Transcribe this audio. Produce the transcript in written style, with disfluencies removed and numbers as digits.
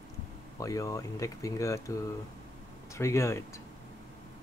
for your index finger to trigger it.